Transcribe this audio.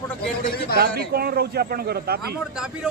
Gate ଦେଇକି। ଦାବି କଣ ରହୁଛି ଆପଣଙ୍କର ଦାବି? ଆମର ଦାବି।